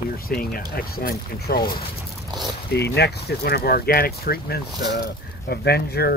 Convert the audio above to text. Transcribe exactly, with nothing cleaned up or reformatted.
We are seeing uh, excellent control. The next is one of our organic treatments, uh, Avenger.